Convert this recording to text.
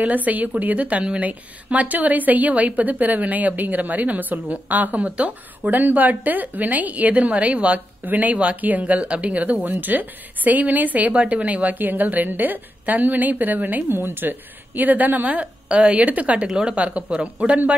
செய்யக்கூடியது தன்வினை, மற்றவரை செய்ய வைப்பது பிறவினை அப்படிங்கிற மாதிரி நம்ம சொல்லுவோம். ஆக மொத்தம் உடன்பாட்டு வினை எதிர்மறை வினை வாக்கியங்கள் அப்படிங்கிறது ஒன்று, செய்வினை செயற்பாட்டு வினை வாக்கியங்கள் ரெண்டு, தன்வினை பிறவினை மூன்று. இதை தான் நம்ம எடுத்துக்காட்டுகளோட பார்க்க போறோம். உடன்பாட்டு.